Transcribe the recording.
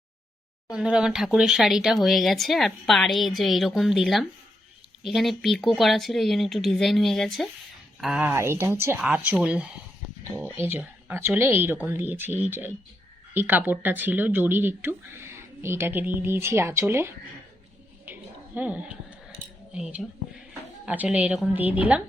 বন্ধুরা, আমার ঠাকুরের শাড়িটা হয়ে গেছে, আর পাড়ে যে এইরকম দিলাম, এখানে পিকো করা ছিল, এই জন্য একটু ডিজাইন হয়ে গেছে। আর এটা হচ্ছে আঁচল, তো এই যে আঁচলে এইরকম দিয়েছি, এই কাপড়টা ছিল জরির একটু, এইটাকে দিয়ে দিয়েছি আঁচলে। হ্যাঁ, এই যে আঁচলে এরকম দিয়ে দিলাম।